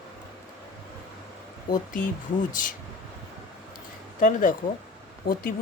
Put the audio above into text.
অতিভুজ। তাহলে দেখো, অতিভুজ।